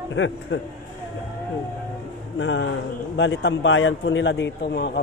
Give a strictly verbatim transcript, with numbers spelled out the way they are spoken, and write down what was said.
Na balitambayan po nila dito mga.